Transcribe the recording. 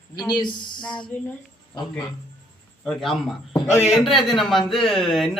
Vini's. Okay okay, ஆமா. Okay, இன்றைய தினம் வந்து என்ன?